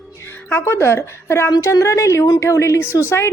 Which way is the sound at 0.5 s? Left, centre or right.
Left.